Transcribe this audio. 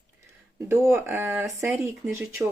До серії книжечок.